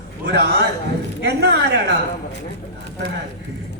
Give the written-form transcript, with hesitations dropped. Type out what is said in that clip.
ഒരാൾ. എന്നാ ആരാടാ?